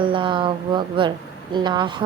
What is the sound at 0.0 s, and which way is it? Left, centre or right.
Speech, centre.